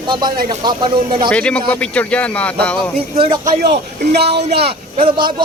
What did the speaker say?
Kabayan ay napapanood na natin Pwede magpa-picture dyan mga tao. Magpa-picture na kayo, now na. Pero bago